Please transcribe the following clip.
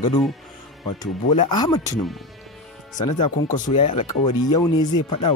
Gado, wato Bola Ahmed Tinubu. Sanata Kwankwaso ya yi alkawari yau ne zai faɗa.